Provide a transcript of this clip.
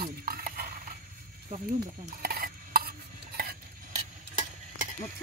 ก็ให้ยุ่งไปก่อน